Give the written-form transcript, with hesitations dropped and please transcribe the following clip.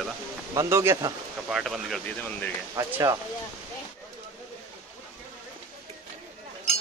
बंद हो गया था, कपाट बंद कर दिए थे मंदिर के। अच्छा।